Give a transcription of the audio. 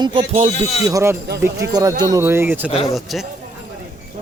অসংখ্য ফল বিক্রি করার জন্য রয়ে গেছে দেখা যাচ্ছে।